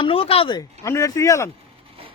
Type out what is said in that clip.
আপনাকেও কাজে আপনি সিরিয়াল।